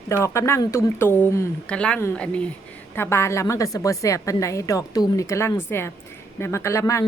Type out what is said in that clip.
ดอกกำลังตุ่มๆ กำลังอันนี้ ถ้าบานแล้วมันก็สิบ่แซ่บปานใด ดอกตูมนี่กำลังแซ่บ แล้วมันกะละมัง